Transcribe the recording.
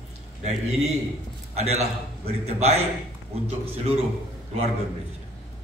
Dan ini adalah berita baik untuk seluruh keluarga Malaysia.